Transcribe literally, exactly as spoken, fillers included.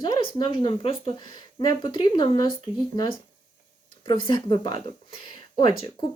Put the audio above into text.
Зараз вона вже нам просто не потрібна, вона стоїть у нас про всяк випадок. Отже,